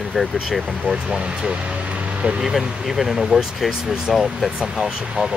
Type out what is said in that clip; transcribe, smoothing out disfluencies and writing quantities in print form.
In very good shape on boards 1 and 2. But even in a worst case result that somehow Chicago